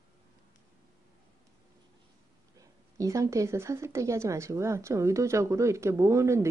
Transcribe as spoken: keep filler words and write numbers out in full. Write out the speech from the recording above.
이 상태에서 사슬뜨기 하지 마시고요. 좀 의도적으로 이렇게 모으는